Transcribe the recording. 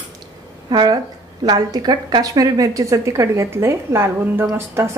हळद, लाल तिखट, काश्मीरी मिरचीचं तिखट घेतलंय, लाल बुंद मस्त असं.